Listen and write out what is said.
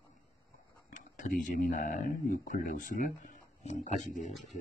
Trigeminal nucleus를 가지게.